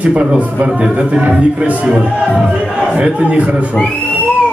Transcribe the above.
Пожалуйста, портрет. Это некрасиво. Это нехорошо.